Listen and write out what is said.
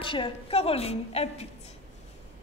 Carolien en Piet.